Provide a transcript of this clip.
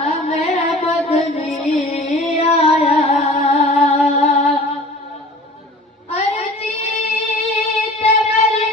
मैं मदनी आया। अर्जी।